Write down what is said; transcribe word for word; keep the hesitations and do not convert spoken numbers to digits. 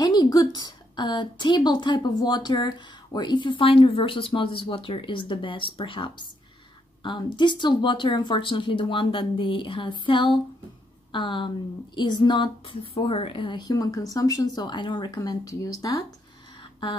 Any good uh, table type of water, or if you find reverse osmosis water is the best, perhaps. Um, distilled water, unfortunately, the one that they uh, sell, um, is not for uh, human consumption, so I don't recommend to use that. Uh,